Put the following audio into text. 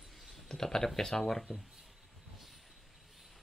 Tetap ada pakai shower tuh.